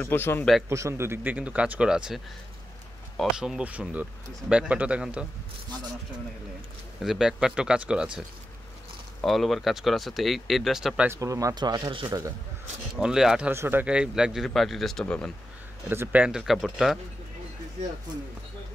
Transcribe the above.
পোষণ, ব্যাক পোষণ দুদিক দিয়ে কিন্তু কাজ করা আছে, অসম্ভব সুন্দর। ব্যাক পার্টটা দেখান তো, এই যে ব্যাক পার্টটাও কাজ করা আছে, অল ওভার কাজ করা আছে। তো এই ড্রেসটার প্রাইস পড়বে মাত্র 1800 টাকা। অনলি 1800 টাকায় লাক্সারি পার্টি ড্রেসটা পাবেন। এটা হচ্ছে প্যান্টের কাপড়টা।